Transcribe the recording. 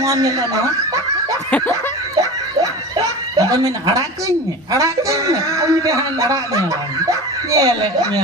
ᱱᱚᱣᱟᱢ ᱧᱮᱞᱟ ᱱᱚᱣᱟ? ᱟᱫᱚ ᱢᱮᱱᱟ, "ᱟᱲᱟᱜ ᱠᱟᱹᱧ ᱢᱮ, ᱟᱲᱟᱜ ᱠᱟᱹᱧ ᱢᱮ᱾" ᱩᱱᱤ ᱫᱚ ᱦᱟᱸᱜ ᱟᱲᱟᱜ ᱢᱮᱭᱟ ᱵᱟᱝ᱾ ᱧᱮᱞᱮᱫ ᱢᱮᱭᱟ᱾